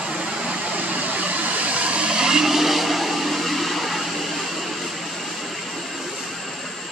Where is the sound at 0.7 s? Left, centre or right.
Right.